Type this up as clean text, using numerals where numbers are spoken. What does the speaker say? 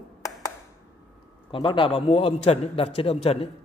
Còn bác nào mà mua âm trần ấy, đặt trên âm trần ấy.